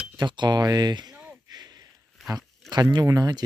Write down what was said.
Cho coi hạt khăn nhu nó.